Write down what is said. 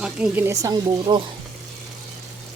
Aking ginisang buro.